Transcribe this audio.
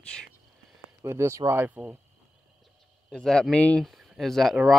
With this rifle. Is that me? Is that the